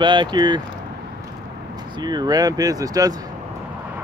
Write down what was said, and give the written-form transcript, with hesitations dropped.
Back here, see your ramp is. This does.